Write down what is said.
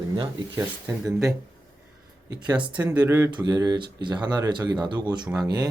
이케아 스탠드인데 이케아 스탠드를 두 개를 이제 하나를 저기 놔두고 중앙에.